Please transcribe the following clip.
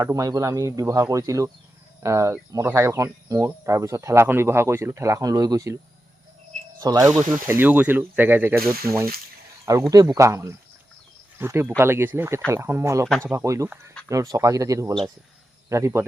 মাৰিবলৈ আমি ব্যৱহাৰ কৰিছিলোঁ মটৰচাইকেলখন মোৰ, তাৰপিছত ঠেলাখন ব্যৱহাৰ কৰিছিলোঁ, ঠেলাখন লৈ গৈছিলোঁ, চলায়ো গৈছিলোঁ, ঠেলিও গৈছিলোঁ জেগাই জেগাই য'ত নোৱাৰি। আৰু গোটেই বোকা, মানে গোটেই বোকা লাগি আছিলে। এতিয়া ঠেলাখন মই অলপমান চাফা কৰিলোঁ, কিন্তু চকাকেইটা এতিয়া ধুবলৈ আছে ৰাতিপুৱাতে।